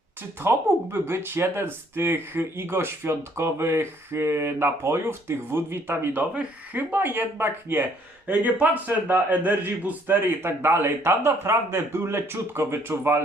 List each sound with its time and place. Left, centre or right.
0.2 s a man's voice: right